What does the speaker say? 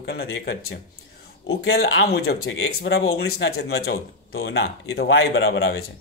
ઉકેલ નથી, એક જ છે. ઉકેલ આ મુજબ છે કે એક્સ બરાબર 19ના છેદમાં 14, તો ના, એ તો વાય બરાબર આવે છે.